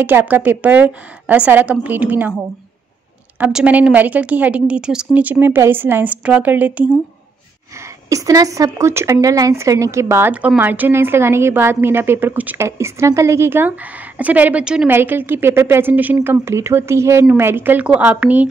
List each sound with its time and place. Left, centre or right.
0.0 s a woman's voice: centre
3.3 s a woman's voice: centre
8.1 s a woman's voice: centre